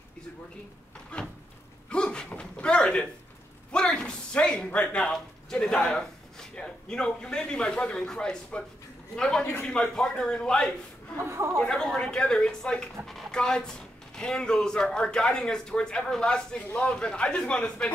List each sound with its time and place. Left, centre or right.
1.1 s speech: centre
1.9 s a sound: centre
4.8 s speech: centre
11.2 s speech: right
11.6 s speech: centre